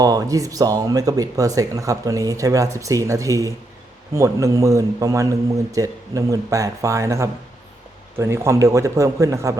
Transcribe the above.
22 เมกะบิต per sec นะครับ ตัวนี้ใช้เวลา 14 นาที ทั้งหมด 10,000 ประมาณ 17,000 18,000 ไฟล์นะครับ ตัวนี้ความเร็วก็จะเพิ่มขึ้นนะครับ